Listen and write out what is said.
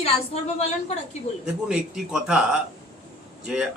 রাজধর্ম পালন করা কি বলবেন? দেখুন, একটি কথা যে